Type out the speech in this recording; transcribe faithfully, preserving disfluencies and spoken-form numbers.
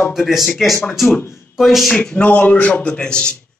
শব্দটা এসছে, কেশ মানে চুল, কৈশিক নল শব্দটা এসছে।